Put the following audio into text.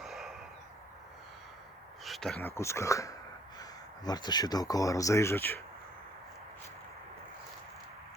W szczytach na Kuckach warto się dookoła rozejrzeć.